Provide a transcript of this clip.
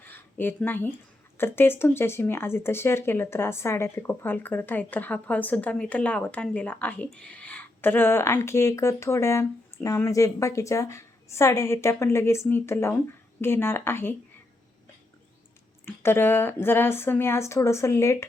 येत नाही. तर तेच तुमच्याशी मी आज इथं शेअर केलं. तर आज साड्या पिको फॉल करत आहे, तर हा फॉलसुद्धा मी इथं लावत आणलेला आहे. तर आणखी एक थोड्या म्हणजे बाकीच्या साड्या आहेत त्या पण लगेच मी इथं लावून घेणार आहे. तर जरासं मी आज थोडंसं लेट.